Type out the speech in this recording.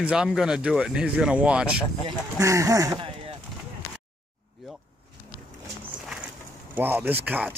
I'm gonna do it and he's gonna watch. Yeah. Yep. Wow, this cart's